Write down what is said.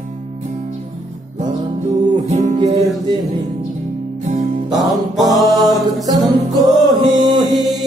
Lanu hin gel dingin tangpa ka chan ko hi.